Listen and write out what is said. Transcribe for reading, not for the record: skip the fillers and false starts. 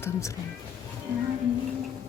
부담스러워.